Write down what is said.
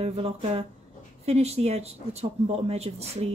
Overlocker, finish the edge, the top and bottom edge of the sleeve.